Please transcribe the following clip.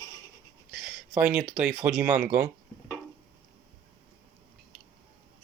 Fajnie tutaj wchodzi mango.